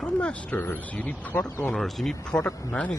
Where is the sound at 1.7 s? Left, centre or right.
Centre.